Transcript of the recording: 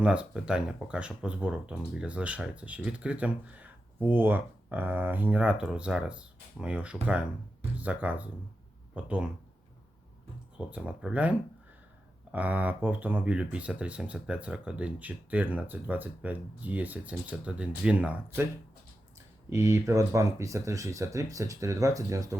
У нас питання поки що по збору автомобіля залишається ще відкритим. По генератору зараз ми його шукаємо, заказуємо, потім хлопцям відправляємо. А по автомобілю 53 75 41 14 25 10 71 12. І Приватбанк 53 63 54 20 98.